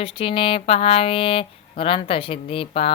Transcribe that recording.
दृष्टीने पहावे ग्रंथसिद्धी.